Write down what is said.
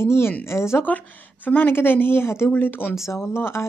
جنين ذكر، فمعنى كده ان هي هتولد أنثى، والله اعلم.